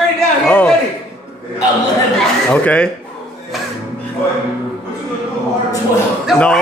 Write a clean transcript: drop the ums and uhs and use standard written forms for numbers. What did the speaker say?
Ready down. Oh. Ready. 11. Okay. 12. No.